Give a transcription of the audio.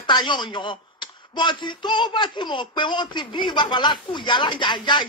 Yànyàn, but tó bá ti mọ̀ pé wọ́n ti bí babaláku yálà yàyà.